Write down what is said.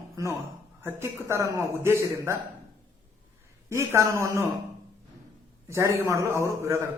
ಹತ್ತಿಕ್ಕುತ್ತಾರನ್ನುವ ಉದ್ದೇಶದಿಂದ ಈ ಕಾನೂನನ್ನು ಜಾರಿಗೆ ಮಾಡಲು ಅವರು ವಿರೋಧ.